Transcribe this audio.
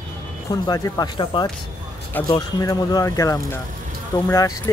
এখন বাজে 5টা 5, আর 10 মিনিটের মধ্যে আর গেলাম না। তোমরা আসলে।